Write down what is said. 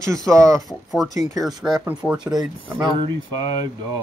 Just 14 karat scrapping for today, Mel? $35.